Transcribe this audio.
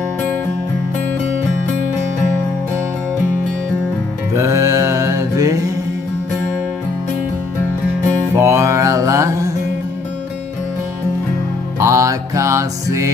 Burning for a land I can't see.